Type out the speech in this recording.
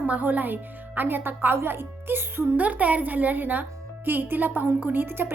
माहोल आहे. आणि आता काव्या इतकी सुंदर तयार झाली आहे ना की तिला पाहून कोणी तिच्या.